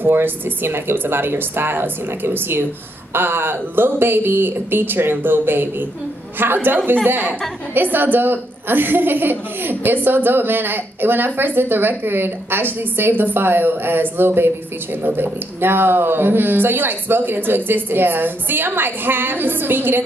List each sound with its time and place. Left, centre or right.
0.0 s speech: right